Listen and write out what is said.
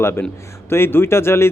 তো এই দুইটা জালি।